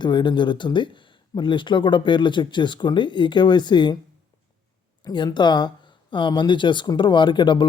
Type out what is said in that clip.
వేయడం జరుగుతుంది. మరి లిస్ట్లో కూడా పేర్లు చెక్ చేసుకోండి. ఈకేవైసీ ఎంత మంది చేసుకుంటారో వారికే డబ్బులు.